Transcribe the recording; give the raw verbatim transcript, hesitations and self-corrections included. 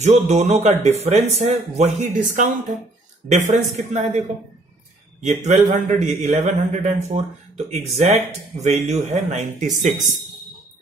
जो दोनों का डिफरेंस है वही डिस्काउंट है। डिफरेंस कितना है देखो, ये ट्वेल्व हंड्रेड, ये eleven hundred and four, तो एग्जैक्ट वैल्यू है नाइंटी सिक्स।